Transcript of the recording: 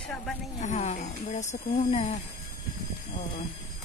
हाँ, बड़ा सुकून है। और।